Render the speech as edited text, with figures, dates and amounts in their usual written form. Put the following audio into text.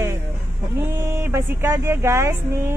Ni basikal dia guys ni.